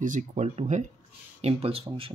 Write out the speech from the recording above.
Is equal to है impulse function.